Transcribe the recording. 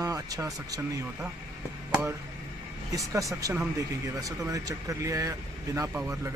अच्छा सक्शन नहीं होता। और इसका सक्शन हम देखेंगे। वैसे तो मैंने चेक कर लिया है बिना पावर।